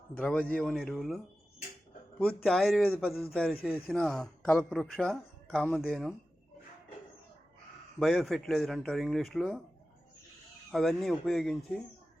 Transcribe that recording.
ద్రవజీవన ఎరువులు, పూర్తి ఆయుర్వేద పద్ధతి తయారు చేసిన కల్పవృక్ష, కామధేను, బయోఫెర్టిలైజర్ అంటారు ఇంగ్లీష్లో, అవన్నీ ఉపయోగించి.